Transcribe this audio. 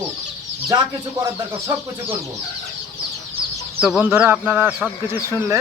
যা কিছু করার দরকার সব কিছু করব। তো বন্ধুরা, আপনারা সব কিছু শুনলে।